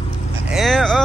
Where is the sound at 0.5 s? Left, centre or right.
Centre.